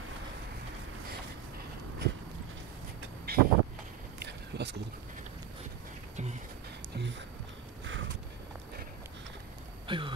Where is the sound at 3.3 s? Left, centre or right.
Right.